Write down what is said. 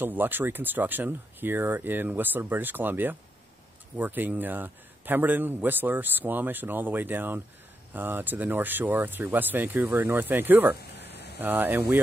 Luxury construction here in Whistler, British Columbia, working Pemberton, Whistler, Squamish, and all the way down to the North Shore through West Vancouver and North Vancouver. And we